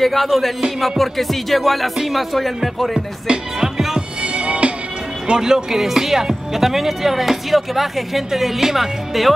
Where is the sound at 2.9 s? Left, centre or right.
Right.